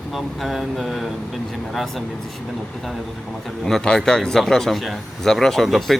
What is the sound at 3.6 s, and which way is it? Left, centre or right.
Speech, centre.